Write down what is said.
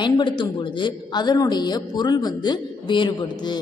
பயன்படுத்தும் பொழுது அதனுடைய பொருள் வந்து வேறுபடுது.